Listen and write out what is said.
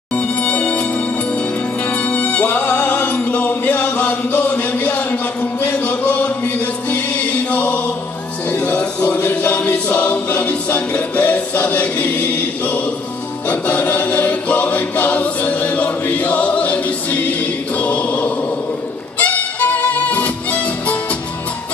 Cuando me abandone mi alma cumpliendo con mi destino, se irá con ella mi sombra, mi sangre pesa de grillos, cantará en el joven cauce de los ríos de mis hijos.